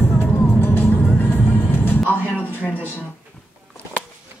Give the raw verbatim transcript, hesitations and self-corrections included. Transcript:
I'll handle the transition.